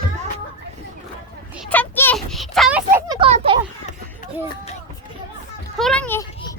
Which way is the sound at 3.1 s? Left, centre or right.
Centre.